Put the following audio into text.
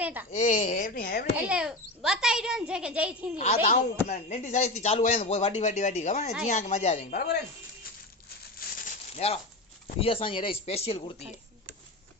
એ હેવની હેવની. એટલે બતાઈ દો ને જે કે જઈ થીંદી. હા, તો હું નંઢી સાઈઝ થી ચાલુ હોય ને પોઈ વડી વડી વડી, ખબર ને, જીયાં કે મજા આવે, બરાબર હે ને? નેરો, હી અસાંજી એડી સ્પેશિયલ કુર્તી હે.